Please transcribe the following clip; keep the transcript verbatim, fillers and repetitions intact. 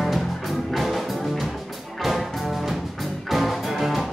(no speech)